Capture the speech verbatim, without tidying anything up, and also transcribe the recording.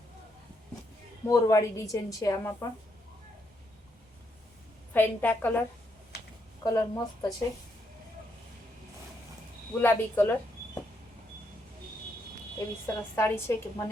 મોરવાળી design છે આમાં પણ. Fanta colour, colour મસ્ત છે. ગુલાબી કલર. એવી સરસ સાડી છે કે મને.